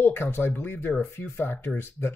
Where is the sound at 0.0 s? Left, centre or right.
Left.